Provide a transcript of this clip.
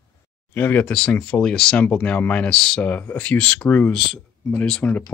I've got this thing fully assembled now, minus a few screws, but I just wanted to